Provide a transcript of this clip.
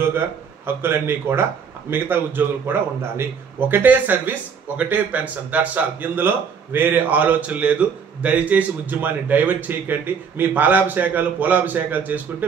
ఉద్యోగ హక్కులన్నీ కూడా మిగతా ఉద్యోగులు కూడా ఉండాలి. ఒకటే సర్వీస్, ఒకటే pension, that's all. ఇందులో వేరే ఆలోచన లేదు. దయచేసి ఉద్యమాన్ని డైవర్ట్ చేయకండి. మీ పాలాభిషేకాలు పూలాభిషేకాలు చేసుకుంటే.